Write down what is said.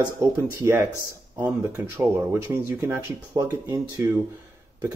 OpenTX on the controller, which means you can actually plug it into the